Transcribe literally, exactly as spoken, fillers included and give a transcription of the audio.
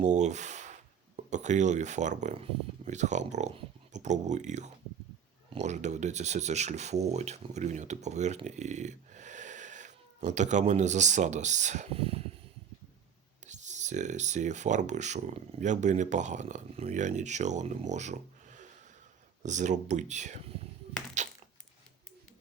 Замовив акрилові фарби від Humbrol. Попробую їх. Може, доведеться все це шліфовувати, вирівнювати поверхні. І от така в мене засада з, з цією фарбою, що як би і непогано, але я нічого не можу зробити.